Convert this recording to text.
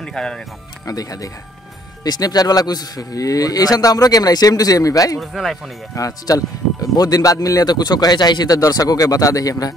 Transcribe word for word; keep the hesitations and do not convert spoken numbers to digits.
दिखा देखा। हाँ, देखा देखा स्नैपचैट वाला कुछ ऐसा तो हमरो camera same to same ही भाई, ओरिजिनल आईफोन है। हाँ चल, बहुत दिन बाद मिलने तो कुछो कहे चाहिए तो दर्शकों के बता दही हमरा।